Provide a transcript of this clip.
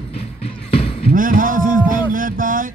Red House is being led by